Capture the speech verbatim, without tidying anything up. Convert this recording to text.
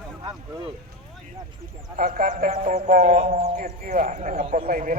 อาการแต่งตัวบอยืดเยื้อนะครับบ่ใส่เวลา